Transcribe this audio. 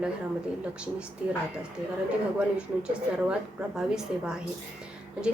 घरामध्ये लक्ष्मी स्थिर राहत असते, कारण ती भगवान विष्णूंची सर्वात प्रभावी सेवा आहे. म्हणजे.